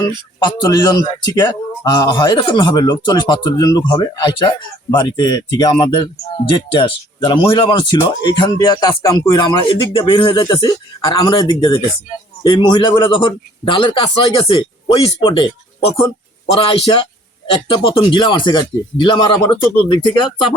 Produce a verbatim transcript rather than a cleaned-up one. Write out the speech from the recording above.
পাঁচচল্লিশ জন থেকে আহ, হয় এরকমই হবে লোক, চল্লিশ পাঁচচল্লিশ জন লোক হবে। আইসা বাড়িতে থেকে আমাদের জেটটাস যারা মহিলা মানুষ ছিল, এইখান দিয়ে কাজ কাম করে আমরা এদিক দিয়ে বের হয়ে যাইতেছি আর আমরা এদিক দিয়ে যাইতেছি। এই মহিলাগুলো যখন ডালের কাছড়াই গেছে ওই স্পটে, তখন ওরা আইসা একটা প্রথম ঢিলা মারছে গাড়িতে। ঢিলা মারার পরে চতুর্দিক থেকে চাপা।